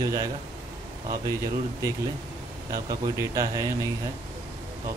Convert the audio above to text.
हो जाएगा। तो आप ये ज़रूर देख लें कि आपका कोई डेटा है या नहीं है। तो।